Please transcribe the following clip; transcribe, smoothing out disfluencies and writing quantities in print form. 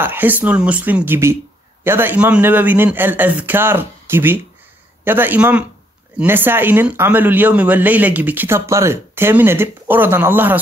Hisnul Müslim gibi ya da İmam Nevevi'nin El-Ezkar gibi ya da İmam Nesai'nin Amelül Yevmi ve Leyle gibi kitapları temin edip oradan Allah